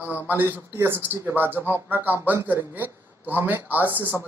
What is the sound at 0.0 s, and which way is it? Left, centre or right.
Speech, right.